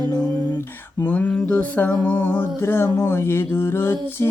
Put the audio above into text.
ముందు సముద్రము ఎదురొచ్చి.